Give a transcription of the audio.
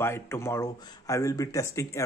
By tomorrow. I will be testing.